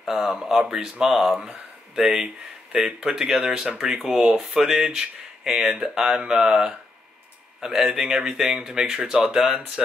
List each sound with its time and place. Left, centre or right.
0.0 s speech: centre
1.1 s speech: centre